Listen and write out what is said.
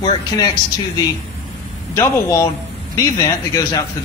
where it connects to the double-walled B vent that goes out to the